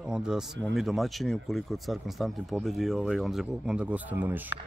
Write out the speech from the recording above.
Onda smo mi domaćini, ukoliko car Konstantin pobedi, onda gostujemo u Nišu.